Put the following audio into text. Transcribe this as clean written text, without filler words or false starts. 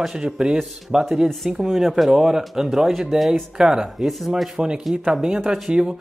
Faixa de preço, bateria de 5.000 mAh, Android 10. Cara, esse smartphone aqui tá bem atrativo.